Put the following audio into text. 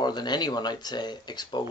Than anyone, I'd say, exposed.